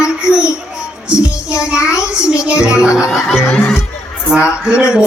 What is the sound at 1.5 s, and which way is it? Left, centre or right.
A child's voice, centre.